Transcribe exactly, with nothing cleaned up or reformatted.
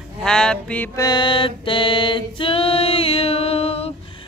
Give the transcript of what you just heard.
Happy birthday to you.